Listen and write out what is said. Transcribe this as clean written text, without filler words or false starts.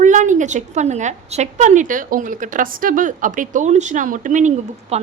ஃபுல்லாக நீங்கள் செக் பண்ணுங்கள். செக் பண்ணிவிட்டு உங்களுக்கு ட்ரஸ்டபுள் அப்படி தோணுச்சுன்னா மட்டுமே நீங்கள் புக்.